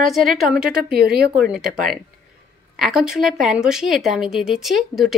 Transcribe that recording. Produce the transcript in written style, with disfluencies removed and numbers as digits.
আপনারা চাইলে টমেটোটা পিউরিও করে নিতে পারেন। এখন চুলায় প্যান বসিয়ে এতে আমি দিয়ে দিচ্ছি 2।